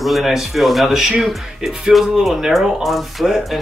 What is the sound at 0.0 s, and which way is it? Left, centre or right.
Speech, centre.